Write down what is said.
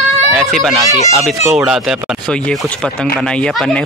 ऐसी बना दी। अब इसको उड़ाते हैं अपन। सो ये कुछ पतंग बनाई है अपन ने।